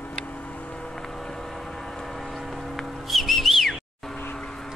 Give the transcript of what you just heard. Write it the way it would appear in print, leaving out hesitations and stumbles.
(no speech)